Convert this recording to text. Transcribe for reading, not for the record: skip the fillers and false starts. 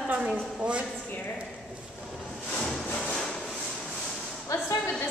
On these boards here. Let's start with this.